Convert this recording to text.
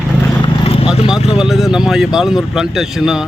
ಅದು ಮಾತ್ರವಲ್ಲದೆ ನಮ್ಮ ಈ ಬಾಳನೂರು ಪ್ಲಾಂಟೇಶನ್.